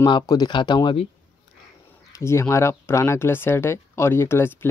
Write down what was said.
मैं आपको दिखाता हूँ अभी। ये हमारा पुराना क्लच सेट है और ये क्लच।